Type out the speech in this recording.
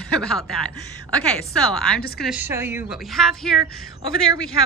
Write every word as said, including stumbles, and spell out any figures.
About that. Okay, so I'm just gonna show you what we have here. Over there we have